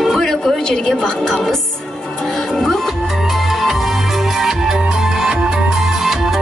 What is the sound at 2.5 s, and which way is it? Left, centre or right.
Music, centre.